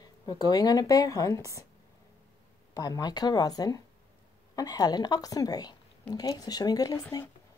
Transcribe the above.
We're Going on a Bear Hunt by Michael Rosin and Helen Oxenbury. Okay, so show me good listening.